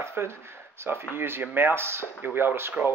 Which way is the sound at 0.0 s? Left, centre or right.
Right.